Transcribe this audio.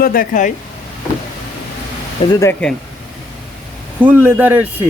দেখাই, এই যে দেখেন ফুল লেদারের সিট।